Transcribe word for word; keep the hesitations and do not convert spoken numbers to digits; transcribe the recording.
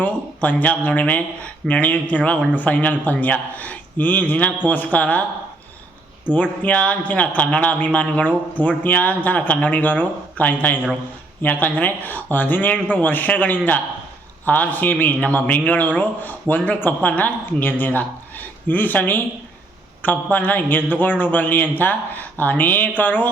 ಪಂಜಾಬ್ ನಡುವೆ ನಡೆಯುತ್ತಿರುವ ಒಂದು ಫೈನಲ್ ಪಂದ್ಯ. ಈ ದಿನಕ್ಕೋಸ್ಕರ ಕೋಟ್ಯಾಂತರ ಕನ್ನಡ ಅಭಿಮಾನಿಗಳು, ಕೋಟ್ಯಾಂತರ ಕನ್ನಡಿಗರು ಕಾಯ್ತಾಯಿದ್ರು. ಯಾಕಂದರೆ ಹದಿನೆಂಟು ವರ್ಷಗಳಿಂದ R C B ನಮ್ಮ ಬೆಂಗಳೂರು ಒಂದು ಕಪ್ಪನ್ನು ಗೆದ್ದಿಲ್ಲ. ಈ ಸಲ ಕಪ್ಪನ್ನು ಗೆದ್ದುಕೊಂಡು ಬರಲಿ ಅಂತ ಅನೇಕರು.